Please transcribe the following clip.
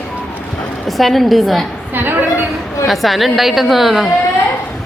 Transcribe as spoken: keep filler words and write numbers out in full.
സന ഉണ്ട്. ആ സന ഉണ്ടായിട്ടെന്നാ.